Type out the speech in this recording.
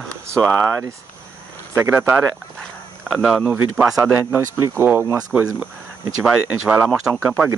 Soares. Secretária, no vídeo passado a gente não explicou algumas coisas. A gente vai lá mostrar um campo agrícola.